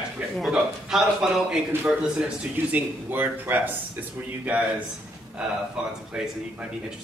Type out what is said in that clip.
Okay, we'll go. How to funnel and convert listeners to using WordPress. This is where you guys fall into place, and you might be interested.